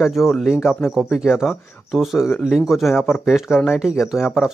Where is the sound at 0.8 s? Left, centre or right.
Centre.